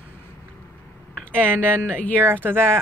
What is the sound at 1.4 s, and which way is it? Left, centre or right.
Speech, left.